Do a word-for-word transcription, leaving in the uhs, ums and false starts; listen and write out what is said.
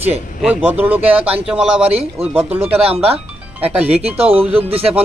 ওই ভদ্রলোকে কাঞ্চমালা বাড়ি, ওই ভদ্রলোকেরা আমরা একটা লিখিত অভিযোগ দিছে।